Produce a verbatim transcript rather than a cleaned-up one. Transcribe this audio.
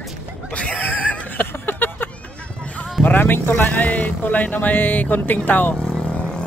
Maraming tulay ay tulay na may konting tao.